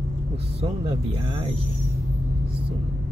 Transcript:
O som da viagem. Som.